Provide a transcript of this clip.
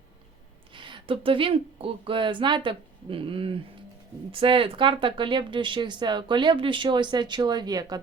Тобто він, знаєте, це карта колеблющегося чоловіка.